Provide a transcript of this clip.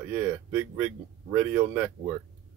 Yeah, Big Rig Radio Network.